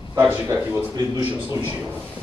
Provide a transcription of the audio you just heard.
Так же, как и вот в предыдущем случае.